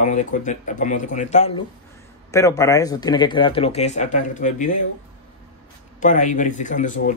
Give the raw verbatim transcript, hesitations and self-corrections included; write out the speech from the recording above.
Vamos a desconectarlo. Pero para eso tiene que quedarte lo que es hasta el resto del video para ir verificando esos voltajes.